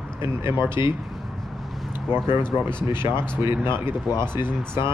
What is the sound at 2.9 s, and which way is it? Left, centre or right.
Speech, right.